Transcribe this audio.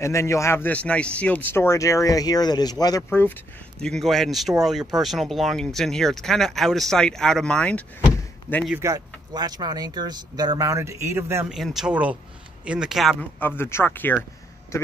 And then you'll have this nice sealed storage area here that is weatherproofed. You can go ahead and store all your personal belongings in here. It's kind of out of sight, out of mind. Then you've got latch mount anchors that are mounted, 8 of them in total, in the cab of the truck here to be